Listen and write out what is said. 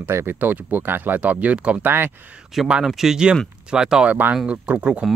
ន្តីអភ័យទោសចំពោះការឆ្លើយតបយឺតក៏ប៉ុន្តែខ្ញុំបាទនឹងព្យាយាមឆ្លើយតបឲ្យបានគ្រប់គ្រប់។